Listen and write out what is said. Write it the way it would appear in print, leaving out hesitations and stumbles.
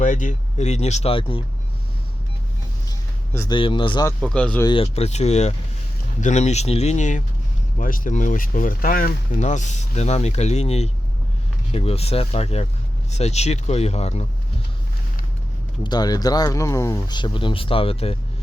Педі рідні штатні. Здаємо назад, показує, як працює динамічні лінії. Бачите, ми ось повертаємо, у нас динаміка ліній, якби все так, як все чітко і гарно. Далі драйв, ну, ми ще будемо ставити.